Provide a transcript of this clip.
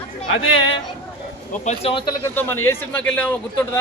అదే ఓ 10 సంవత్సరాల క్రితం మనం ఏ సినిమాకి వెళ్ళామో గుర్తుంటుందా?